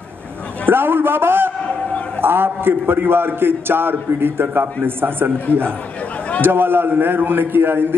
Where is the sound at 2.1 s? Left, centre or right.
Right.